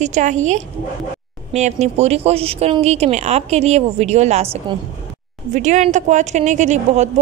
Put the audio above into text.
चाहिए। मैं अपनी पूरी कोशिश करूँगी कि मैं आपके लिए वो वीडियो ला सकूँ। वीडियो एंड तक वॉच करने के लिए बहुत।